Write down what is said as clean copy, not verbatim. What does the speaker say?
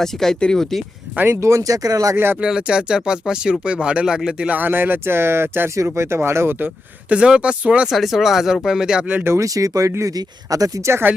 अशी काहीतरी होती. आणि दोन चक्रा लागल्या आपल्याला, 4-4, 500-500 रुपये भाडं लागलं तिला आणायला, 400 रुपये तर भाडं होतं. तर जवळपास 16,000-16,500 रुपयामध्ये आपल्याला ढवळी शेळी पडली होती. आता तिच्या खाली.